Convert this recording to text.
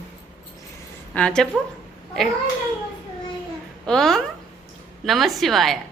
చెప్పు. ఓం నమ శివాయ.